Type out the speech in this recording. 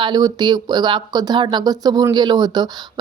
आली होती, अख्खं झाड ना गच्च भरून गेलं होतं.